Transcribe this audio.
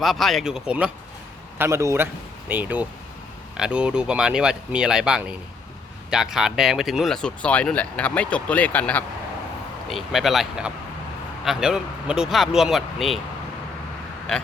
ว่าพระอยากอยู่กับผมเนาะ ท่านมาดูนะนี่ดู ดูประมาณนี้ว่ามีอะไรบ้างนี่ จากถาดแดงไปถึงนู่นแหละสุดซอยนู่นแหละนะครับไม่จบตัวเลขกันนะครับ นี่ไม่เป็นไรนะครับ อ่ะเดี๋ยวมาดูภาพรวมก่อนนี่ นะ